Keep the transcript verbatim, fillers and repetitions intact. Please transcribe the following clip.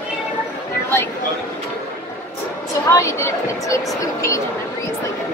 They're like, so how I did it for the tips for the page and memory is like.